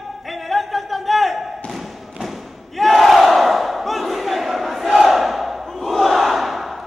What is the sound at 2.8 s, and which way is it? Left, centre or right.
Battle cry, centre.